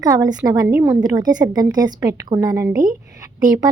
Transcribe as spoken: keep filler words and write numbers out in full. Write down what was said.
కావలసినవన్నీ ముందు రోజే సిద్ధం చేసి పెట్టుకున్నానండి. దీపాలు.